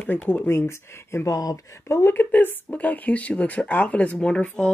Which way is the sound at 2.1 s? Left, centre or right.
Left.